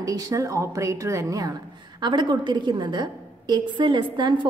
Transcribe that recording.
Conditional operator തന്നെയാണ്. അവിടെ കൊടുത്തിരിക്കുന്നത് X less than.